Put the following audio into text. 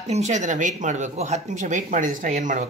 10 ನಿಮಿಷ ಇದನ್ನು ವೆಯ್ಟ್ ಮಾಡಬೇಕು. 10 ನಿಮಿಷ ವೆಯ್ಟ್ ಮಾಡಿದ ತಕ್ಷಣ ಏನು ಮಾಡಬೇಕು?